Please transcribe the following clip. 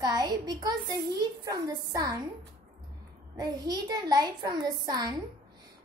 Sky because the heat from the sun, the heat and light from the sun.